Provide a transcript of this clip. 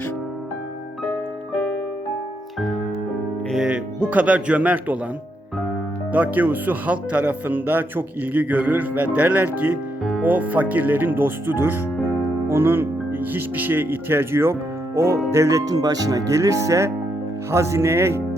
Bu kadar cömert olan Zakkeus'u halk tarafında çok ilgi görür ve derler ki o fakirlerin dostudur. Onun hiçbir şeye ihtiyacı yok. O devletin başına gelirse hazineye